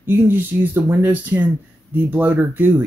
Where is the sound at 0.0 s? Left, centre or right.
Right.